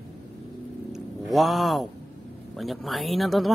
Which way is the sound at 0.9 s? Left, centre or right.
Centre.